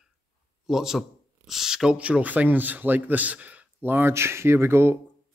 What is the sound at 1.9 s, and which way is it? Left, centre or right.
Speech, right.